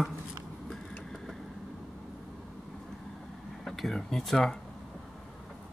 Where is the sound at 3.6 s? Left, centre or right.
Centre.